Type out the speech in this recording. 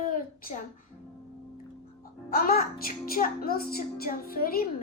Öğreteceğim. Ama çıkacağım, nasıl çıkacağım söyleyeyim mi?